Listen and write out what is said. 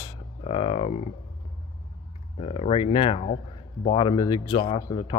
Right now. Bottom is exhaust and the top.